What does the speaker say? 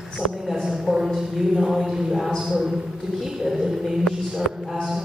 Something that's important to you, not only do you ask for to keep it, then maybe you should start asking.